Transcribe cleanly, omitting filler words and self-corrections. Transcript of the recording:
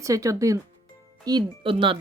31 і 1.